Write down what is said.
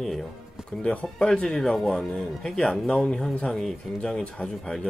근데 헛발질이라고 하는 획이 안 나오는 현상이 굉장히 자주 발견.